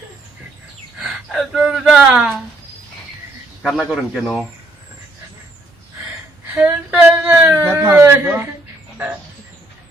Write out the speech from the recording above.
কান্না করেন কেন?